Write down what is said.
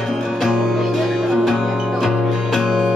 (no speech)